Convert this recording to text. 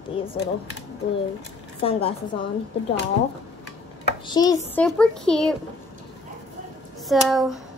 These little blue sunglasses on the doll. She's super cute. So.